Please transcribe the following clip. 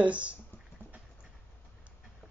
This.